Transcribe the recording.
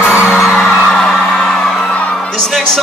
This next song.